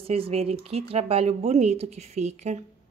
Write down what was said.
Vocês verem que trabalho bonito que fica.